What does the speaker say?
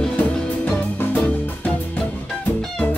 (no speech)